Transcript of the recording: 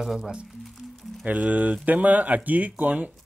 Vas, vas. El tema aquí con